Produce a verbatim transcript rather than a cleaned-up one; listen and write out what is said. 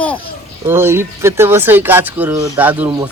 ও ইট পেতে বসেই কাজ করো দাদুর মতো।